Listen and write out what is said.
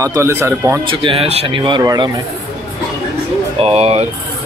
रात वाले सारे पहुंच चुके हैं शनिवारवाड़ा में और।